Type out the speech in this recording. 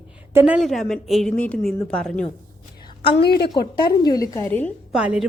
തെനാലിരാമൻ എഴുന്നേറ്റ് നിന്ന് പറഞ്ഞു, അങ്ങയുടെ കൊട്ടാരം ജോലിക്കാരിൽ പലരും